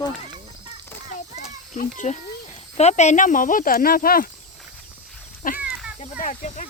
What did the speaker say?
Có bên nó mở vô tận nó phải.